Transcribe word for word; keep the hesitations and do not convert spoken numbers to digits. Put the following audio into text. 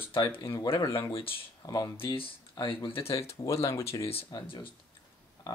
Type in whatever language among these and it will detect what language it is and just.